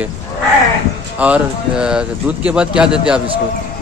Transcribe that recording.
और दूध के बाद क्या देते हैं आप इसको?